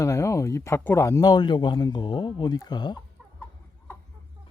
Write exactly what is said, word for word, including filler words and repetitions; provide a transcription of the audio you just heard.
이 밖으로 안 나오려고 하는 거 보니까.